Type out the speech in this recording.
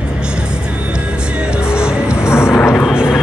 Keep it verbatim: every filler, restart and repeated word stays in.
Just imagine us chasing.